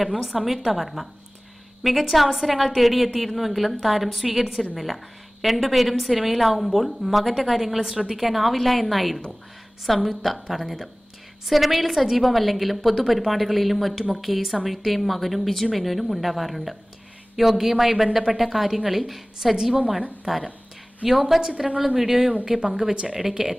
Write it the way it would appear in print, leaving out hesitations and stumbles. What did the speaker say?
സംയുക്ത വർമ്മ. മികച്ച അവസരങ്ങൾ തേടിയെത്തിയിരുന്നുവെങ്കിലും താരം സ്വീകരിച്ചിരുന്നില്ല. രണ്ടുപേരും സിനിമയിലാവുമ്പോൾ മകന്റെ കാര്യങ്ങൾ ശ്രദ്ധിക്കാനാവില്ല എന്നായിരുന്നു സംയുക്ത പറഞ്ഞത്. സിനിമയിൽ സജീവമല്ലെങ്കിലും പൊതുപരിപാടികളിലും മറ്റുമൊക്കെ സംയുക്തയും മകനും ബിജു മേനോനും ഉണ്ടാവാറുണ്ട്. യോഗയുമായി ബന്ധപ്പെട്ട കാര്യങ്ങളിൽ സജീവമാണ് താരം. യോഗ ചിത്രങ്ങളും വീഡിയോയും ഒക്കെ പങ്കുവെച്ച് ഇടയ്ക്ക്.